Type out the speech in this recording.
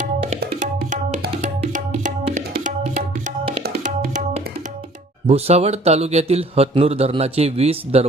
भुसावळ तालुक्यातील हतनूर धरणाचे 20 दरवाजे.